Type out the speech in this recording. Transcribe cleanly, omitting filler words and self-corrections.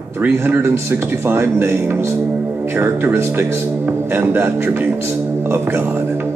365 Names, Characteristics, and Attributes of God.